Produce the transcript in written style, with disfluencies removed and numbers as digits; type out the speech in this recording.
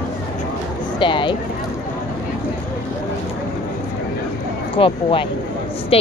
Stay. Good boy. Stay.